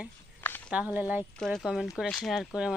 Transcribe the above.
তাহলে লাইক করে, কমেন্ট করে, শেয়ার করে।